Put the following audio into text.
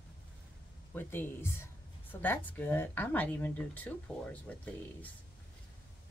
with these. So that's good. I might even do two pours with these.